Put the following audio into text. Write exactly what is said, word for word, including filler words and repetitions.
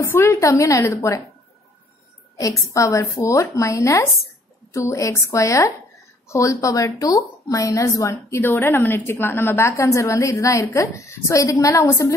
Full டேர்மையும் நான் எழுத போறேன். X power four minus two x square whole power two minus one. இதோட நம்ம நிறுத்திக்கலாம். நம்ம பேக் ஆன்சர் வந்து இதுதான் இருக்கு. ஸோ இதுக்கு மேல அவங்க சிம்பிளிஃபை.